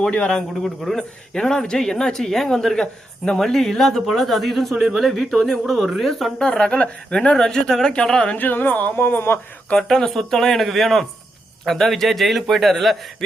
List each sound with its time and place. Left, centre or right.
0.1 s speech: centre
0.6 s speech: centre
6.4 s speech: centre
8.4 s speech: left
9.7 s speech: centre